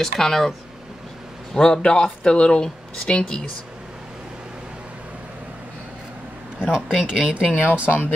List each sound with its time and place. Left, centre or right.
0.0 s speech: centre
1.5 s speech: centre
6.6 s speech: centre
7.4 s speech: left